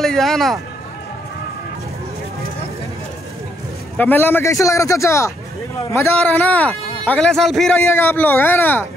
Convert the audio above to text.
लीजिए, है ना। तो मेला में कैसे लग रहा चाचा? मजा आ रहा है ना? अगले साल फिर आइएगा आप लोग, है ना।